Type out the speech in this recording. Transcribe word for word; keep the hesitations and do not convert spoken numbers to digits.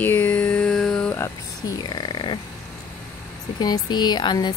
You up here. So can you see on this